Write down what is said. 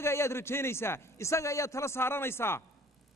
Ayaad rajaynaysaa, isaga ayaad tala saaranaysaa.